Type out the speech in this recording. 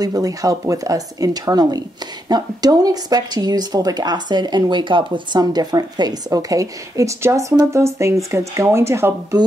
Really help with us internally. Now, don't expect to use fulvic acid and wake up with some different face, okay? It's just one of those things that's going to help boost.